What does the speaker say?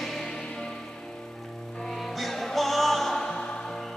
We were one.